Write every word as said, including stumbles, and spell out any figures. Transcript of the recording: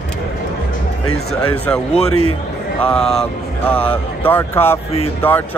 It's, it's a woody, um, uh, dark coffee, dark chocolate.